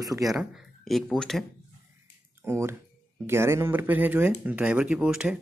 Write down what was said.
211 एक पोस्ट है। और 11 नंबर पर है जो है ड्राइवर की पोस्ट है।